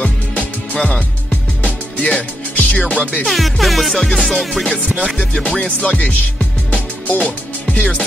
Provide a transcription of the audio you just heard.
Uh-huh. Yeah, sheer rubbish. Then we'll sell your soul quick as if your brain sluggish. Or here's the